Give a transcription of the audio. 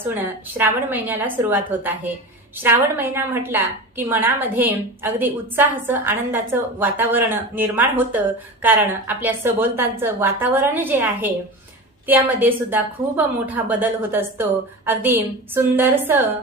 श्रावण महिन्याला सुरुवात होत आहे. श्रावण महिना म्हटला की मनामध्ये अगदी उत्साहाचं, आनंदाचं वातावरण निर्माण होतं, कारण आपल्या सभोवतालचं वातावरण जे आहे त्यामध्ये सुद्धा खूप मोठा बदल होत असतो. अगदी सुंदरसं.